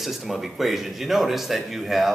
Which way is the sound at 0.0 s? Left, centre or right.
Centre.